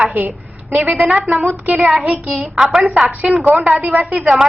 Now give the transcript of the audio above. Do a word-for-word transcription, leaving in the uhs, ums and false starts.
आहे. निवेदनात नमूद केले आहे की आपण साक्षीन गोंड आदिवासी जमात.